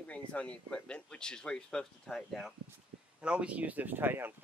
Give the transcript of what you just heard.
Rings on the equipment, which is where you're supposed to tie it down. And always use those tie down.